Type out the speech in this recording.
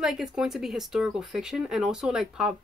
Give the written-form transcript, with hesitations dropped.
Like it's going to be historical fiction and also like pop.